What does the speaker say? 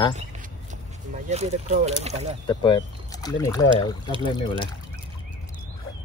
မၤယဲၢ်ဘ့ၣ်တခြီဝဲလၢ တပၢၤလၢမ့ၢ်ချီယၤ တၢ်ဖျၢၣ်မ့ၢ်ဝဲလဲၣ်.